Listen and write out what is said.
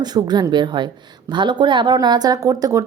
সুঘ্রাণ বের হয়। ভালো করে আবারও নাড়াচাড়া করতে করতে।